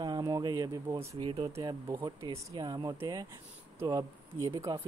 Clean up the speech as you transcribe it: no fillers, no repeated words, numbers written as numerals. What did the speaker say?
आम हो गए, ये भी बहुत स्वीट होते हैं, बहुत टेस्टी आम होते हैं। तो अब ये भी काफ़ी।